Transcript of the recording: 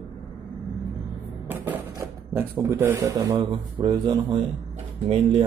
Next computer এটাত আমাৰ প্ৰয়োজন হয় মেইনলি।